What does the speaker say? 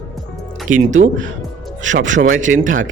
কিন্তু সবসময় ট্রেন থাকে।